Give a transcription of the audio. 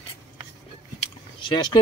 শেষ।